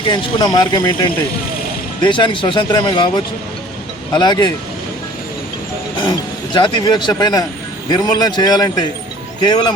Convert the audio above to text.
ఎంచుకున్న మార్గం ఏంటంటే దేశానికి స్వతంత్రమే కావచ్చు, అలాగే జాతి వివక్ష పైన నిర్మూలన చేయాలంటే కేవలం.